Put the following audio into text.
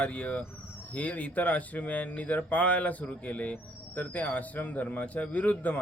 कार्य हे इतर आश्रमियांनी जर पाळायला सुरू केले तर ते आश्रम धर्माच्या विरुद्ध.